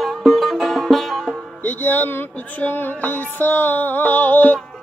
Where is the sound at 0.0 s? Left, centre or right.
Centre.